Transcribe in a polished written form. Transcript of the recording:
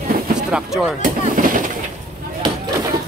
Structure.